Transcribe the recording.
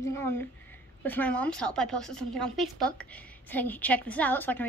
With my mom's help, I posted something on Facebook saying, check this out, so I can